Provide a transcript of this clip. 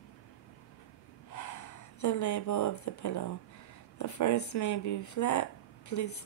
The label of the pillow. The first may be flat. Please.